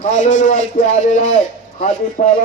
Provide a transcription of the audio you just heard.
खालून वरती आलेला आहे. हादी.